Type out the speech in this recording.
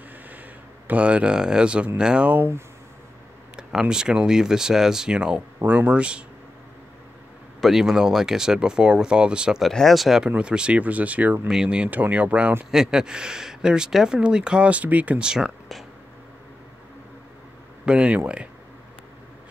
But as of now, I'm just going to leave this as, you know, rumors. But even though, like I said before, with all the stuff that has happened with receivers this year, mainly Antonio Brown, there's definitely cause to be concerned. But anyway,